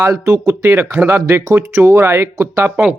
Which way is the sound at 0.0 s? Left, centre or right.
Right.